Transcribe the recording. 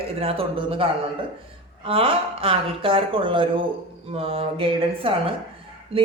ഇതിനകത്തുണ്ടെന്ന് കാണുന്നുണ്ട്. ആ ആൾക്കാർക്കുള്ളൊരു ഗൈഡൻസാണ്.